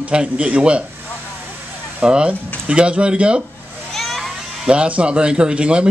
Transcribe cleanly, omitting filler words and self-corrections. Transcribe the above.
Tank and get you wet. All right? You guys ready to go? That's not very encouraging. Let me